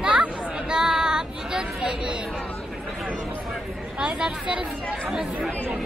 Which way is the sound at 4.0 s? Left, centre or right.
Centre.